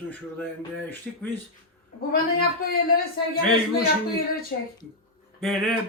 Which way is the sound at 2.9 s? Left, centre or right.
Left.